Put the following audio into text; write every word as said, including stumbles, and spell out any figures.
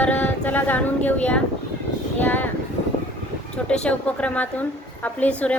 तर चला जाणून घेऊया या छोट्याशा उपक्रमातून आपली सूर्य.